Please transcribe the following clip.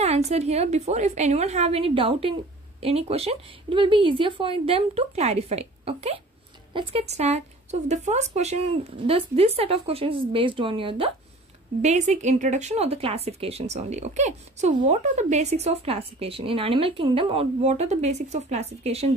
Answer here before, if anyone have any doubt in any question, it will be easier for them to clarify. Okay, let's get started. So the first question, this set of questions is based on the basic introduction of the classifications only. Okay, so what are the basics of classification in animal kingdom, or what are the basics of classification?